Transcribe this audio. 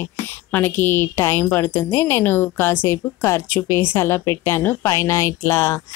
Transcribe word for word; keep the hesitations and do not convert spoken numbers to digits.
మనకి టైం పడుతుంది. నేను కాసేపు ఖర్చు వేసి అలా పెట్టాను. పైన ఇట్లా.